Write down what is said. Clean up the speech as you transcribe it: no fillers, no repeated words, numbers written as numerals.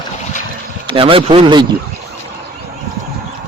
એમાંય ફૂલ થઈ ગયું.